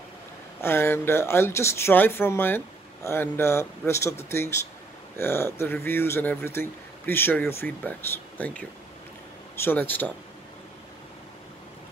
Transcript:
And I'll just try from my end, and rest of the things, the reviews and everything, please share your feedbacks. Thank you. So let's start.